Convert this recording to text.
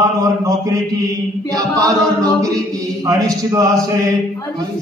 और नौकरी की व्यापार और नौकरी की अनिश्चितता से।